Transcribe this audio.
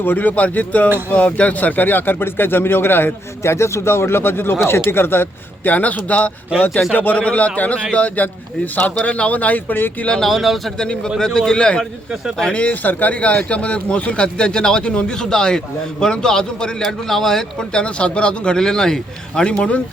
वडिलोपार्जित ज्या सरकारी आकारपडीत काही जमिनी वगैरे आहेत, त्याच्यातसुद्धा वडिलोपार्जित लोक शेती करतात. त्यांनासुद्धा त्यांच्या बरोबरला त्यांनासुद्धा ज्या सातबारा नावं नाहीत, पण एकीला नावं नावासाठी त्यांनी प्रयत्न केले आहेत आणि सरकारी याच्यामध्ये महसूल खाते त्यांच्या नावाची नोंदीसुद्धा आहेत, परंतु अजूनपर्यंत लँड नावं आहेत, पण त्यांना सातबारा अजून घडलेले नाही आणि म्हणून.